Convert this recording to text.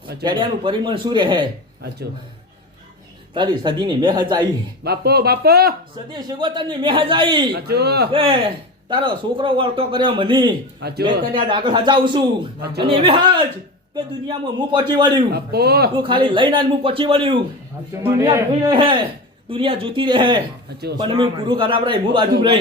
પેડિયાનું પરિમાણ શું રહે? સાચું. તારી સદીની મેં હજાઈ. બાપો બાપો. સદી શિગોતરની મેં હજાઈ. સાચું. કે તારો છોકરો વળતો કર્યો મને. સાચું. મેં તને આજ આગળ હજાવું છું. સાચું. અને એવી હજ કે દુનિયામાં હું પહોંચી વળ્યું. બાપો. તું ખાલી લઈને આવ, હું પહોંચી વળ્યું. દુનિયા જોઈ રહે, દુનિયા જોતી રહે. સાચું. પણ મેં પૂરું કરાવરાય હું બાજુ રહી.